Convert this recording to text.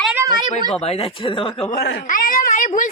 અરે તો મારી ભૂલ ભમાઈ જાય છે, તમને ખબર હે? અરે તો મારી ભૂલ.